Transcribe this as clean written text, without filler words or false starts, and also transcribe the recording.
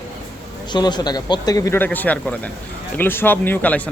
1600 টাকা। প্রত্যেকে ভিডিওটাকে শেয়ার করে দেন। এগুলো সব নিউ কালেকশন।